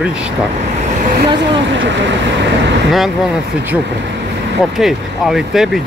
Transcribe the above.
Ništa. Nazvano si đubre. Nazvano si đubre. Ok, ali tebi.